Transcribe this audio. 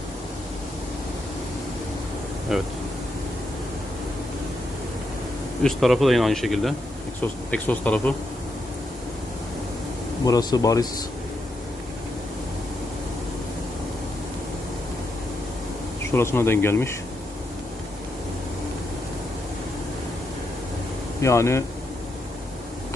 Evet. Üst tarafı da yine aynı şekilde. Egzoz tarafı. Burası bariz. Şurasına denk gelmiş. Yani.